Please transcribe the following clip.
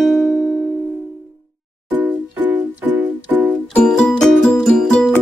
(no speech)